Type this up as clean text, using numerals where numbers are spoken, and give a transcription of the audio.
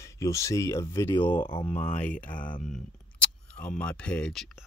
You'll see a video on my page.